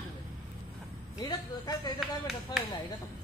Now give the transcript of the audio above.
এটা তো কাকা, এটা তো আমি এটা না, এটা তো।